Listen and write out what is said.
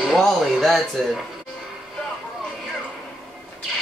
Wally, that's it.